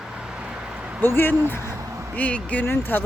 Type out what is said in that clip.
Bugün bir günün tadı.